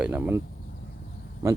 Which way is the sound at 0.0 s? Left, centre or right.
Centre.